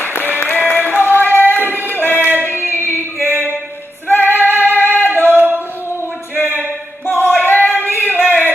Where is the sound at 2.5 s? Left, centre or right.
Left.